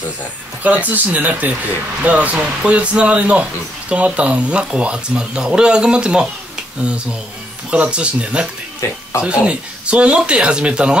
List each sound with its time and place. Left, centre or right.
0.7 s speech: right
8.8 s speech: left
9.2 s speech: centre